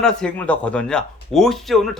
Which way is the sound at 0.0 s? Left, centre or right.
Centre.